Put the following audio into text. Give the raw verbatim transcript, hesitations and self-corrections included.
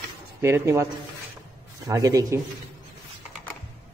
Clear इतनी बात। आगे देखिए।